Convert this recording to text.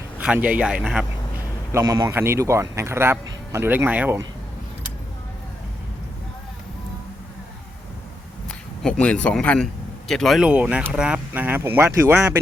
คันใหญ่ ๆ นะครับ ลองมามองคันนี้ดูก่อนนะครับ มาดูเลขไมล์ครับผม 62,700 โลนะครับนะฮะผมว่าถือว่าเป็น